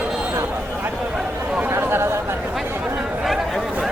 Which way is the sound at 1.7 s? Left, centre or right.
Right.